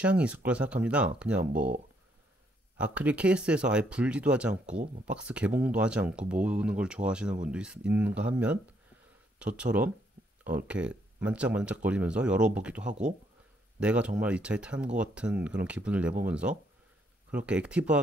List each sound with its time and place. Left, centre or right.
0.0 s speech: centre
1.4 s speech: right
2.8 s speech: centre